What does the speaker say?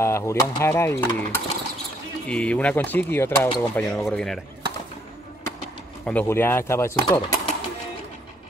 Julián Jara y una con Chiqui y otra otro compañero, no me acuerdo quién era. Cuando Julián estaba hecho un toro.